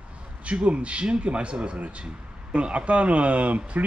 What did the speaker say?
지금 신경계 많이 썩어서 그렇지. 아까는.